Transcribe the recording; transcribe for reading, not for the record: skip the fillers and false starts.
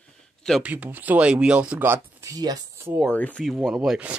So people play. We also got the PS4 if you want to play.